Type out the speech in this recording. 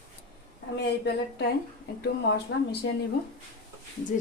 আমি এই প্লেটটায় একটু মশলা মিশিয়ে নিব।